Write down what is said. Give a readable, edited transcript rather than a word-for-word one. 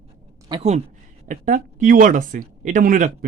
এখন একটা কিওয়ার্ড আছে, এটা মনে রাখবেন।